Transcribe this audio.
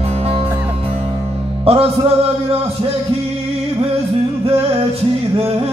Ara sıra da bir ah çekip özünde çiğdem.